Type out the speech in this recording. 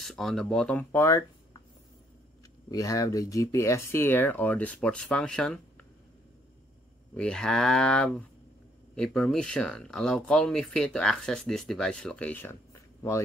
On the bottom part, we have the GPS here, or the sports function. We have a permission, allow CallMeFit to access this device location. While